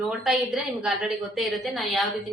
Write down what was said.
ನೋಡ್ತಾ ಇದ್ರೆ ನಿಮ್ಗೆ ಆಲ್ರೆಡಿ ಗೊತ್ತೇ ಇರುತ್ತೆ ನಾನು ಯಾವ ರೀತಿ.